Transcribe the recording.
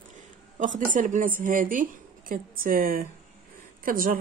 وخديت البنات هذه كتجر.